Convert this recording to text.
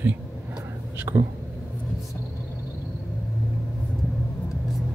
Okay, let's go.